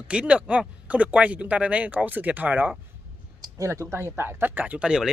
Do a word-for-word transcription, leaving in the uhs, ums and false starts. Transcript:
Kín được, đúng không? Không được quay thì chúng ta đang thấy có sự thiệt thòi đó. Nên là chúng ta hiện tại tất cả chúng ta đều phải lên.